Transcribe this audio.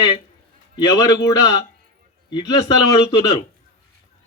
ఎవరు కూడా ఇడ్ల స్థలం అడుగుతున్నారు.